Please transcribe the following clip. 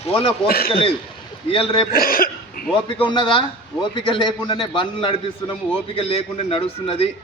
ఓళ్ళకు ఓపిక లేదు. ఇవాళ రేపు ఓపిక ఉన్నదా? ఓపిక లేకుండానే బండ్లు నడిపిస్తున్నాము, ఓపిక లేకుండా నడుస్తున్నది.